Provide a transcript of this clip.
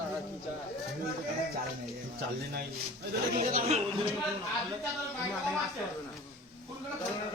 চাললে নাই।